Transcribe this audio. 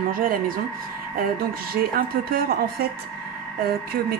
Manger à la maison. Donc j'ai un peu peur en fait que mes